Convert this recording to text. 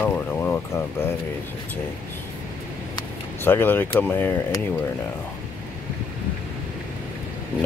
I wonder what kind of batteries it takes. So I can literally cut my hair anywhere now.